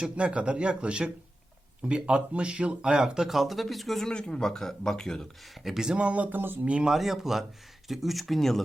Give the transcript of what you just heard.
Ne kadar? Yaklaşık bir 60 yıl ayakta kaldı ve biz gözümüz gibi bakıyorduk. Bizim anlattığımız mimari yapılar işte 3000 yıllık.